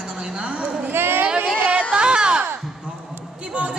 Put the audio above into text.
อะไรนะ Navigator ถูกต้อง กี่โมง